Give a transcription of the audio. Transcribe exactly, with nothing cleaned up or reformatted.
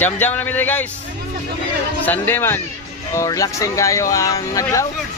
Jam-jam na mi guys. Sunday man. O relaxing kayo ang adlaw.